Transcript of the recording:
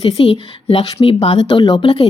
లక్ష్మి బాధతో లోపలికైతే.